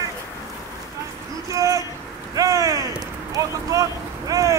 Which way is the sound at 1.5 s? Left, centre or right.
Right.